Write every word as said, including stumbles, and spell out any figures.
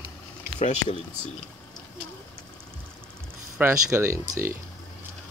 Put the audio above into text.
Fresh 嘅蓮子。 Fresh 嘅蓮子。